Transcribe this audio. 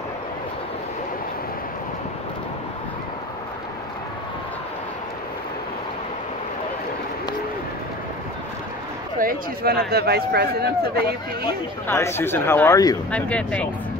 She's one of the vice presidents of AUPE. Hi, Susan. How are you? I'm good, thanks.